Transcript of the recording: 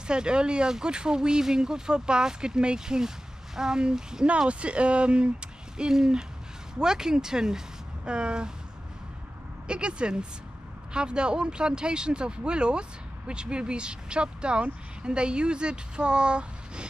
Said earlier, good for weaving, good for basket making. Now in Workington, Iggesons have their own plantations of willows, which will be chopped down, and they use it for